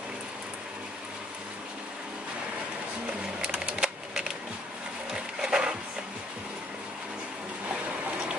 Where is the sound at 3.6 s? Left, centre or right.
Centre.